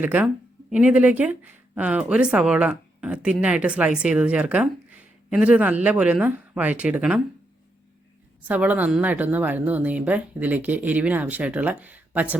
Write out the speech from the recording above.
എടുക്കാം. ഇനി ഇതിലേക്ക് ഒരു സവോള തിന്നായിട്ട് സ്ലൈസ് ചെയ്തത് ചേർക്കാം. എന്നിട്ട് നല്ലപോലെ ഒന്ന് വഴറ്റിയെടുക്കണം. സവോള നന്നായിട്ടൊന്ന് വഴന്നു വന്നു കഴിയുമ്പോൾ ഇതിലേക്ക് എരിവിനാവശ്യമായിട്ടുള്ള പച്ച